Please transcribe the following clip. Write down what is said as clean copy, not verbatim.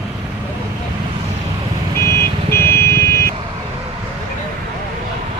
(no speech)